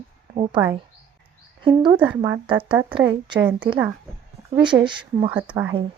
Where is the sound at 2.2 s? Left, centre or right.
Centre.